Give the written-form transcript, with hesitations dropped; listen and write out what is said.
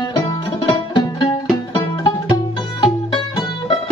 (no speech)